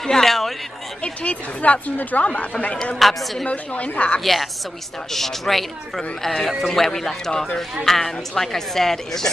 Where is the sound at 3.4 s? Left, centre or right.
Left.